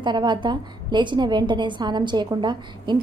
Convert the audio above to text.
తర్వాత లేచిన వెంటనే స్నానం చేయకుండా.